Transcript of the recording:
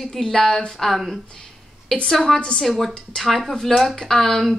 Love. It's so hard to say what type of look,